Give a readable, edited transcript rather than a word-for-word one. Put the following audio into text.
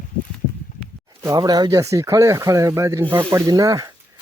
તો આપણે આવી ગયા છીએ ખળે ખળે, બાજરીનો ભાગ પડી ના.